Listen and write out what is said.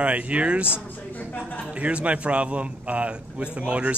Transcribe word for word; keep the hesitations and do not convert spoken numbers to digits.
All right, here's here's my problem uh, with the motors.